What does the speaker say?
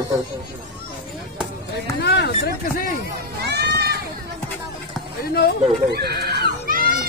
Drive na, drive kasi. Ayun o.